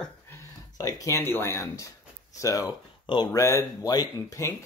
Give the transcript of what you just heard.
It's like Candyland. So, a little red, white, and pink.